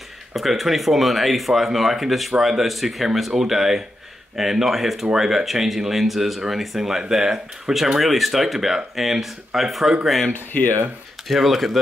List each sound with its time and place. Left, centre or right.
0.3 s speech: centre
8.0 s speech: centre
10.3 s speech: left
11.2 s speech: centre